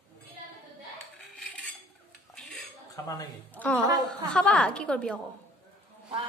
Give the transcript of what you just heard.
খাবা নেকি? অঁ, খাবা, কি কৰিবি আকৌ।